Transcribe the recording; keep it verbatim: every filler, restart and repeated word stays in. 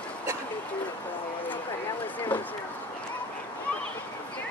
They do it. Oh, good. Now we're zero zero.